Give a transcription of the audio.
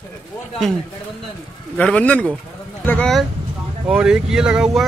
गठबंधन को लगा है और एक ये लगा हुआ है।